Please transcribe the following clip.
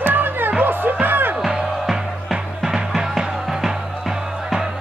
Musimy!